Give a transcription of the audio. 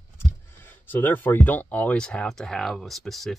So therefore, you don't always have to have a specific